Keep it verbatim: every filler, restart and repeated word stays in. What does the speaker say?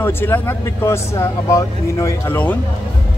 Sila not because uh, about Ninoy alone.